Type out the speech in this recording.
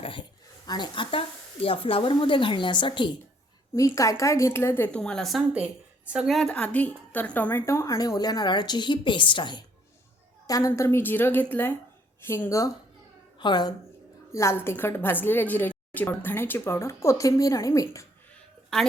आहे. आणि आता या फ्लावरमध्ये घालण्यासाठी मी काय काय घेतलं आहे ते तुम्हाला सांगते. सगळ्यात आधी तर टोमॅटो आणि ओल्या नारळाची ही पेस्ट आहे. त्यानंतर मी जिरं घेतलं आहे, हिंग, हळद, लाल तिखट, भाजलेल्या जिऱ्याची पावडर, धण्याची पावडर, कोथिंबीर आणि मीठ. आणि